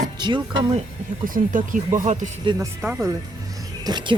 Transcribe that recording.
Бджілками, якось вони так їх багато сюди наставили. Тортів.